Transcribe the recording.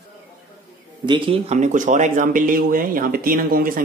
देखिए हमने कुछ और एग्जाम्पल लिए हुए हैं। यहाँ पे 3 अंकों की संख्या।